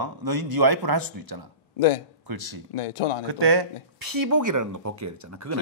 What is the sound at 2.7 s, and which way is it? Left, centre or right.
Speech, left.